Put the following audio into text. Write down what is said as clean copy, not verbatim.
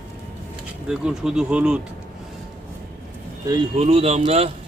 দেখুন শুধু হলুদ, এই হলুদ আমরা।